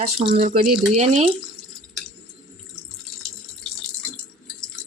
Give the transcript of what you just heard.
সুন্দর করে ধুয়ে নিই।